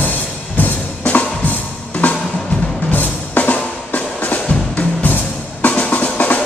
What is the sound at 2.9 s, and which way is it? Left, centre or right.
Drum, left.